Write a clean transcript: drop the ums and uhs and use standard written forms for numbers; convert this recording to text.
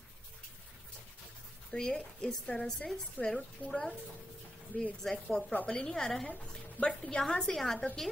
तो ये इस तरह से स्क्वायर रूट पूरा भी एग्जैक्ट प्रॉपरली नहीं आ रहा है, बट यहाँ से यहाँ तक ये।